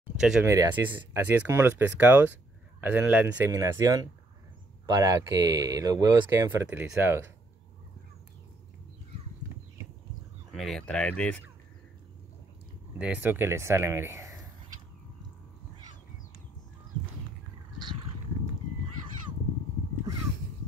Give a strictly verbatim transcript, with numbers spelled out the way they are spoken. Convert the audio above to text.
Muchachos, mire, así es, así es como los pescados hacen la inseminación para que los huevos queden fertilizados. Mire, a través de, de esto que les sale, mire.